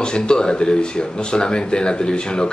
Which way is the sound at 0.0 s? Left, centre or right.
Left.